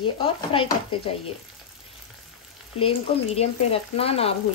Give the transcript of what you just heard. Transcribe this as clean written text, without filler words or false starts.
और फ्राई करते जाइए। फ्लेम को मीडियम पे रखना ना भूलें।